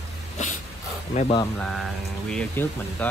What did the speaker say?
Máy bơm là video trước mình có.